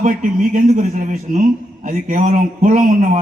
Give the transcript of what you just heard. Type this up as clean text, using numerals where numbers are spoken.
కాబట్టి మీకెందుకు రిజర్వేషను? అది కేవలం కులం ఉన్న.